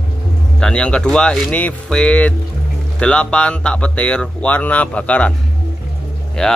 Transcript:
Dan yang kedua ini V8 tak petir warna bakaran. Ya.